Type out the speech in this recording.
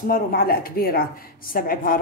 اسمر، ومعلقة كبيرة 7 بهارات.